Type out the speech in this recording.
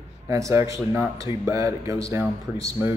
That's actually not too bad. It goes down pretty smooth.